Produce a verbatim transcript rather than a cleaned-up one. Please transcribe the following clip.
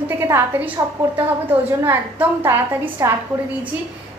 থেকে তাড়াতাড়ি সব করতে হবে, তো ওই জন্য একদম তাড়াতাড়ি স্টার্ট করে দিয়েছি।